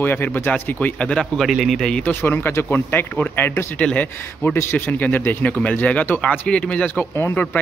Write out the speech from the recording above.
या फिर बजाज की कोई अदर आपको गाड़ी लेनी रहेगी तो शोरूम का जो कॉन्टैक्ट और एड्रेस डिटेल है वो डिस्क्रिप्शन के अंदर देखने को मिल जाएगा। तो आज की डेट में इसका ऑन रोड।